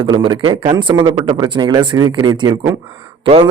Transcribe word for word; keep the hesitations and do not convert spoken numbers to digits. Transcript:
இருக்கு. கண் சம்மந்தப்பட்ட பிரச்சனைகளை சிறுகீரை தீர்க்கும். தொடர்ந்து.